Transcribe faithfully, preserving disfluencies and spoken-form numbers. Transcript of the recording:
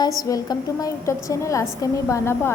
Guys, welcome to my YouTube channel. আজকে আমি বানাবো।